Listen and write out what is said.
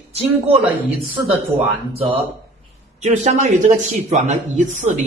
经过了一次的转折，就是相当于这个气转了一次。